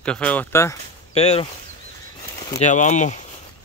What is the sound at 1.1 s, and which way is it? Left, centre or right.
Speech, centre.